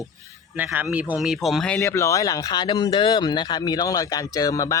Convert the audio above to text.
นะครับมีพรมให้เรียบร้อยหลังคาเดิมๆนะครับมีร่องรอยการเจิมมาบ้าง